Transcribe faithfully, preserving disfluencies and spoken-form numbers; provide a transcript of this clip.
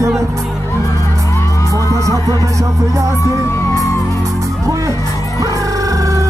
Mount a shot to me shot for your city.